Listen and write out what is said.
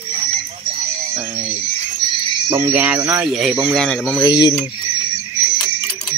Bông ga của nó vậy thì bông ga này là bông ga zin.